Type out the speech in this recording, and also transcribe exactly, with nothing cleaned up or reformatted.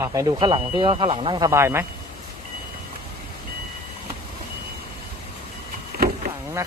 ไปดูข้างหลังที่ว่าข้างหลังนั่งสบายไหม ข้างหลังนะ